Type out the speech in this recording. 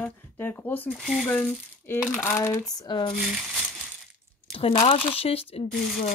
Der großen Kugeln eben als Drainageschicht in diese